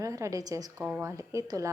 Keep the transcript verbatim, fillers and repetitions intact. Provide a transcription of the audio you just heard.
Ready చేసుకోవాలి. ఈ తులా.